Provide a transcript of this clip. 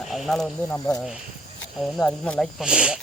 அதனால் வந்து நம்ம அதை வந்து அதிகமாக லைக் பண்ணுறதில்ல.